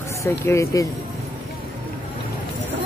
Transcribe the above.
Security.